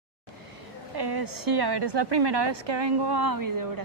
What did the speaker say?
Sí, a ver, es la primera vez que vengo a Video.